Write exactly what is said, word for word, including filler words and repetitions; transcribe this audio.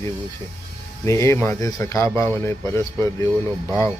જેવું છે ને એ માટે સખાભાવ અને પરસ્પર દેવોનો ભાવ.